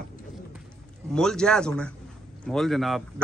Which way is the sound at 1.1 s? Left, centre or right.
Centre.